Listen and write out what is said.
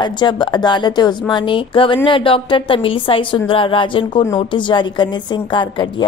जब अदालत उज़्मा ने गवर्नर डॉक्टर तमिलिसाई सुंदरराजन को नोटिस जारी करने से इनकार कर दिया।